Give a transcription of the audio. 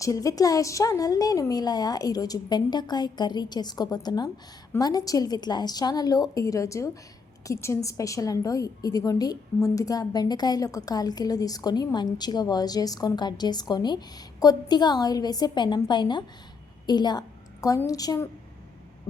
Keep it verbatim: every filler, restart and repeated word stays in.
Chill with Laya's channel. నేను మీ లయ. ఈరోజు బెండకాయ కర్రీ చేసుకోబోతున్నాం. మన చిల్ విత్ లయాస్ ఛానల్లో ఈరోజు కిచెన్ స్పెషల్ అండో. ఇదిగోండి, ముందుగా బెండకాయలు ఒక కాలు కిలో తీసుకొని మంచిగా వాష్ చేసుకొని కట్ చేసుకొని కొద్దిగా ఆయిల్ వేసి పెనం పైన ఇలా కొంచెం.